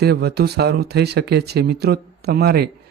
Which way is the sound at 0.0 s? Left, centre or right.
Right.